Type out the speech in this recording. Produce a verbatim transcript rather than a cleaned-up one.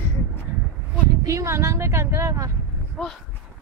พี่มานั่งด้วยกันก็ได้มาโอ้